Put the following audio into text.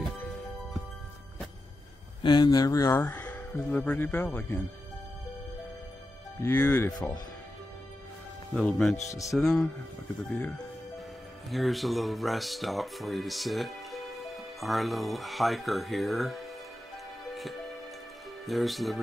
And there we are with Liberty Bell again. Beautiful. Little bench to sit on. Look at the view. Here's a little rest stop for you to sit. Our little hiker here. There's Liberty.